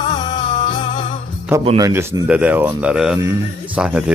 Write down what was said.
Tabi bunun öncesinde de onların sahnede